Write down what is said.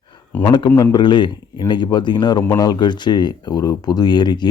வணக்கம் நண்பர்களே. இன்றைக்கி பார்த்தீங்கன்னா ரொம்ப நாள் கழித்து ஒரு புது ஏரிக்கு.